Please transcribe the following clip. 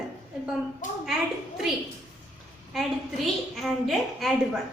ഇപ്പം add 3, add 3 and add 1.